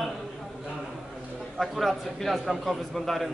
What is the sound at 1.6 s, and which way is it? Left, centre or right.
A man's voice, centre.